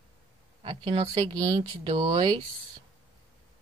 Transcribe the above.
Aqui no seguinte, 2.